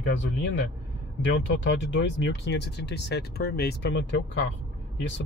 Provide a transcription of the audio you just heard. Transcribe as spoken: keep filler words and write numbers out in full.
Gasolina, deu um total de dois mil quinhentos e trinta e sete por mês para manter o carro. Isso.